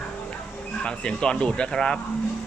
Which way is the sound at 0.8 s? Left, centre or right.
Centre.